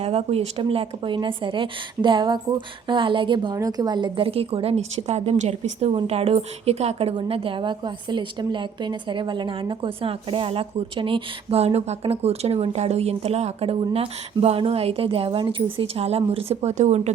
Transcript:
దేవాకు ఇష్టం లేకపోయినా సరే దేవాకు అలాగే భానుకి వాళ్ళిద్దరికీ కూడా నిశ్చితార్థం జరిపిస్తూ ఉంటాడు. ఇక అక్కడ ఉన్న దేవాకు అస్సలు ఇష్టం లేకపోయినా సరే వాళ్ళ నాన్న కోసం అక్కడే అలా కూర్చొని భాను పక్కన కూర్చొని ఉంటాడు. ఇంతలో అక్కడ ఉన్న భాను అయితే దేవాన్ని చూసి చాలా మురిసిపోతూ ఉంటుంది.